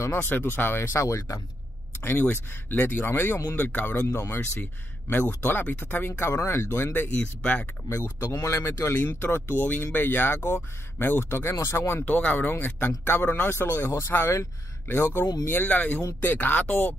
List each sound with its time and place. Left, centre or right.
0.0 s speech: left
2.0 s speech: left
7.9 s speech: left
12.0 s speech: left